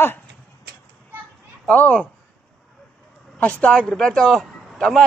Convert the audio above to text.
Oh. #RobertoTamay.